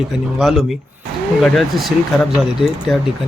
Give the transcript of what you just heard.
ठिकाणी मग आलो मी. मग घड्याळाचे सील खराब झाले ते त्या ठिकाणी.